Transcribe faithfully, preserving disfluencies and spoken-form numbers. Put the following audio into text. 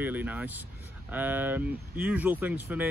Really nice. Um, usual things for me.